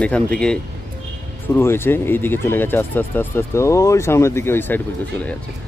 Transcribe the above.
এখান থেকে শুরু হয়েছে, এই দিকে চলে গেছে আস্তে আস্তে আস্তে আস্তে ওই সামনের দিকে ওই সাইড পর্যন্ত চলে গেছে।